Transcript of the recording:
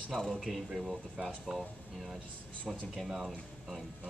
Just not locating very well with the fastball. You know, Swenson came out on a